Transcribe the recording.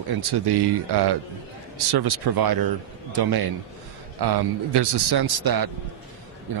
Into the service provider domain. There's a sense that,